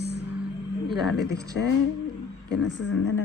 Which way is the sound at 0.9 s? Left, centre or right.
Centre.